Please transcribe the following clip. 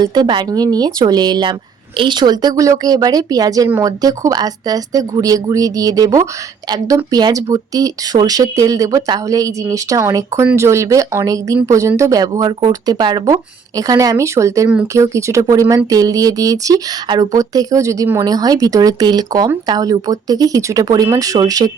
সলতে বানিয়ে নিয়ে চলে এলাম। এই সলতেগুলোকে এবারে পেঁয়াজের মধ্যে খুব আস্তে আস্তে ঘুরিয়ে ঘুরিয়ে দিয়ে দেব। একদম পেঁয়াজ ভর্তি সর্ষের তেল দেবো, তাহলে এই জিনিসটা অনেকক্ষণ জ্বলবে, অনেক দিন পর্যন্ত ব্যবহার করতে পারবো। এখানে আমি সলতের মুখেও কিছুটা পরিমাণ তেল দিয়ে দিয়েছি, আর উপর থেকেও যদি মনে হয় ভিতরে তেল কম, তাহলে উপর থেকে কিছুটা পরিমাণ সর্ষের